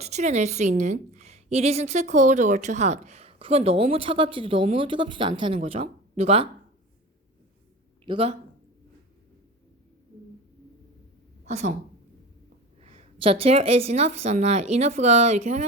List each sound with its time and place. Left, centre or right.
0.0 s a woman's voice: right
8.0 s a woman's voice: right
11.4 s a woman's voice: right
12.8 s a woman's voice: right